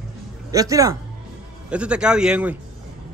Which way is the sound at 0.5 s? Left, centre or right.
Centre.